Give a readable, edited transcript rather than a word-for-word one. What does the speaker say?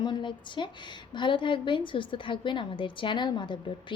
কেমন লাগছে। ভালো থাকবেন, সুস্থ থাকবেন। আমাদের চ্যানেল মাধব।